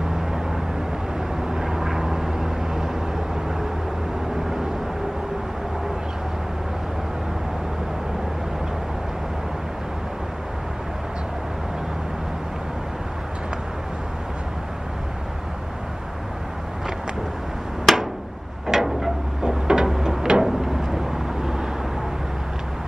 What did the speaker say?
(no speech)